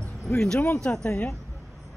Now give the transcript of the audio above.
Bu ince mont zaten ya.